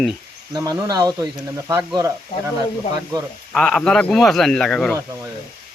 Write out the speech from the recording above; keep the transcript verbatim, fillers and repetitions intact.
না, মানুহ না আহত হয়েছে, না, ফাঁকঘর এখানে আসলো, ফাঁকঘর। আপনারা ঘুমো আসলেন লাগা করো? আসলাম।